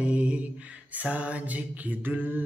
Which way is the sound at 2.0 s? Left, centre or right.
Right.